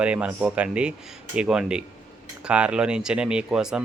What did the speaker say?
ఎవరేమనుకోకండి. ఇగోండి, కారులో నుంచనే మీకోసం.